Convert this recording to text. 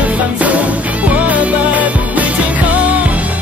放纵，我摆不回天空。